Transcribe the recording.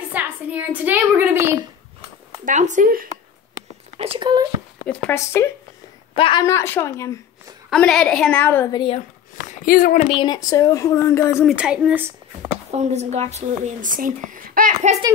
Assassin here, and today we're gonna be bouncing, I should call it, with Preston. But I'm not showing him. I'm gonna edit him out of the video. He doesn't want to be in it, so hold on, guys. Let me tighten this. Phone doesn't go absolutely insane. All right, Preston.